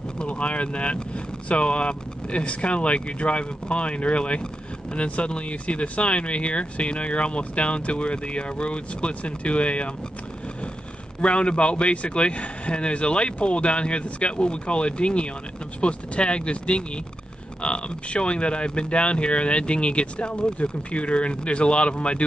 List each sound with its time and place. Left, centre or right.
0.2 s speech: left
11.1 s speech: left